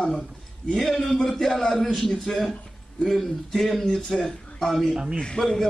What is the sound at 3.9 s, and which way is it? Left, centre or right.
Speech, centre.